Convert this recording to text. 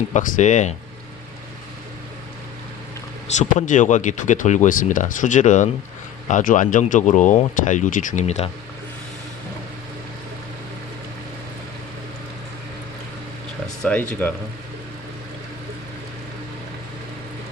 박스에 스펀지 여과기 2개 돌리고 있습니다. 수질은 아주 안정적으로 잘 유지 중입니다. 자, 사이즈가.